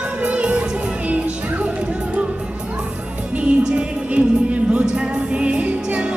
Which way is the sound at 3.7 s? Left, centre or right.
Right.